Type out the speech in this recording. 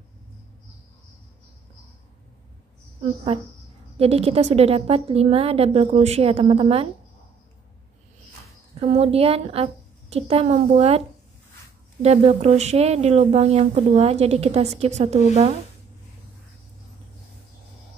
4. Jadi kita sudah dapat 5 double crochet ya teman-teman. Kemudian kita membuat double crochet di lubang yang kedua, jadi kita skip satu lubang.